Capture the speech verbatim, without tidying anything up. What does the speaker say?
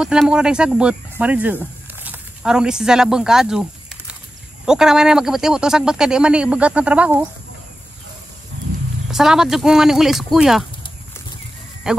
Na mo ko na sagbot, marijo. Aron di si Zalabang kaadyo. Okay naman na mag-ibot-ibot to sagbot kay di man ni bagat ng trabaho. Salamat jud kung ani uli sa kuya.